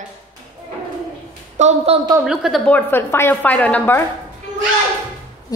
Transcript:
Tom, Tom, Tom, look at the board for firefighter number.